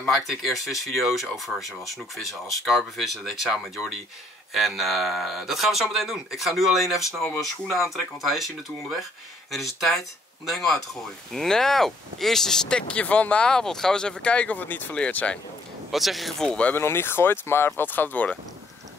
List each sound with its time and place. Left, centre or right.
0.1 s speech: centre
2.6 s speech: centre
15.9 s speech: centre
16.7 s speech: left